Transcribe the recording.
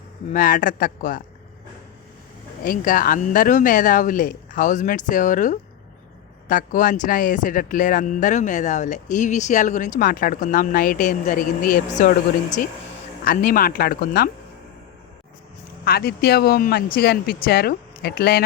Matter తక్కువ. ఇంకా అందరూ మేధావులే, హౌస్మేట్స్ ఎవరు తక్కువ అంచనా వేసేటట్లేరు, అందరూ మేధావులే. ఈ విషయాల గురించి మాట్లాడుకుందాం. నైట్ ఏం జరిగింది, ఎపిసోడ్ గురించి అన్నీ మాట్లాడుకుందాం. ఆదిత్య ఓం మంచిగా అనిపించారు. ఎట్లయినా.